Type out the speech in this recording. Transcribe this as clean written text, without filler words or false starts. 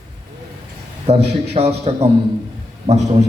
তার শিক্ষাষ্টকম মাস্টারমশাই।